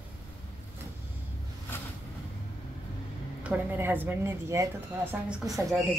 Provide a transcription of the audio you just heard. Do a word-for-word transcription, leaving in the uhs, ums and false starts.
थोड़ा मेरे हस्बैंड ने दिया है तो थोड़ा सा मैं इसको सजा।